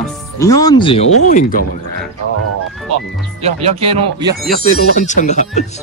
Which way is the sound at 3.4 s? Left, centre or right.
Centre.